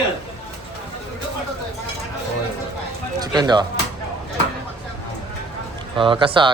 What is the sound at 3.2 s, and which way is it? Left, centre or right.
Speech, centre.